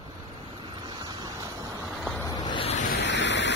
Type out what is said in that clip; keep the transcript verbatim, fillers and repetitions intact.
(no speech)